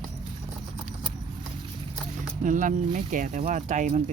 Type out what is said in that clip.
เหมือนเราไม่แก่แต่ว่าใจมันเป็น